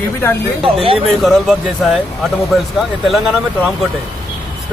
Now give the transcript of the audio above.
ये भी डालिए। दिल्ली में करोल बाग जैसा है ऑटोमोबाइल्स का, ये तेलंगाना में रामकोट है।